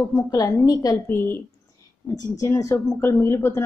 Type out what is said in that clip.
ముక్కలు అన్నీ కలిపి చిన్న చిన్న సోపు ముక్కలు మిగిలిపోతున్న.